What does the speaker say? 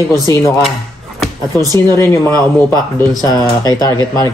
Kung sino ka. At kung sino rin yung mga umupak doon sa kay Target Mark.